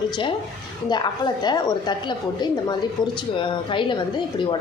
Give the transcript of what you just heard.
பொரிச்ச இந்த அப்பளத்தை ஒரு தட்டில் போட்டு இந்த மாதிரி பொரிச்சு கையில் வந்து இப்படி.